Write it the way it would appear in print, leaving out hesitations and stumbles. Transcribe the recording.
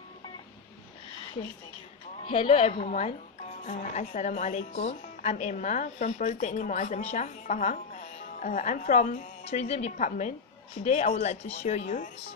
Okay. Hello everyone. Assalamualaikum. I'm Emma from Polytechnic Muadzam Shah, Pahang. I'm from Tourism Department. Today I would like to show you.